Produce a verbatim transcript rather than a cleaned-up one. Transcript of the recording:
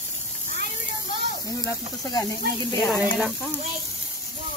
May hulat mo to sa gani. Nga ginbayaan lang ka.